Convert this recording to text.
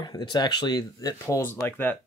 It's actually, it pulls like that.